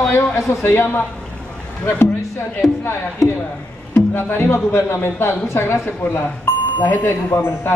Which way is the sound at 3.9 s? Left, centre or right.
Left.